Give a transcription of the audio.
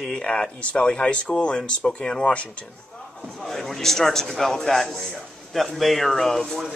At East Valley High School in Spokane, Washington. And when you start to develop that layer of